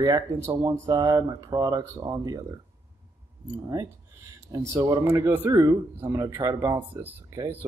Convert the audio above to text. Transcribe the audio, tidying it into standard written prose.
Reactants on one side, my products on the other. All right. And so what I'm going to go through is I'm going to try to balance this. Okay, so.